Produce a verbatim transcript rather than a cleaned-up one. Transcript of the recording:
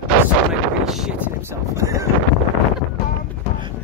Sonic be shitting himself.